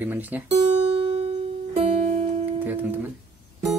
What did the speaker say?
Manisnya gitu ya teman-teman.